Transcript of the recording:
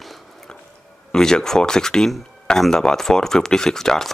Vizag 416, Ahmedabad 456, 400।